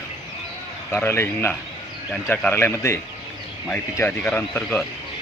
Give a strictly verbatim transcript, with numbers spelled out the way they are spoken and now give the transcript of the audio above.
कार्यालय हिंगणा यांच्या कार्यालयामध्ये माहितीच्या अधिकारांतर्गत.